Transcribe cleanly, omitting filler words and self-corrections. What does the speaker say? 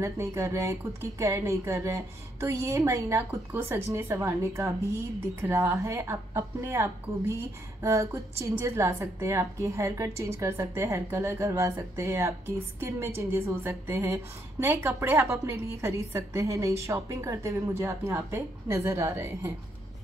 नहीं कर रहे हैं, खुद की केयर नहीं कर रहे हैं, तो ये महीना खुद को सजने संवारने का भी दिख रहा है। आप अपने आप को भी कुछ चेंजेस ला सकते हैं, आपके hair cut change कर सकते हैं, हेयर कलर करवा सकते हैं, आपकी स्किन में चेंजेस हो सकते हैं, नए कपड़े आप अपने लिए खरीद सकते हैं, नई शॉपिंग करते हुए मुझे आप यहाँ पे नजर आ रहे हैं।